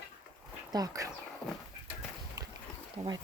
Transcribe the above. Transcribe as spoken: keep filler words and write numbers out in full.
Так. Давайте.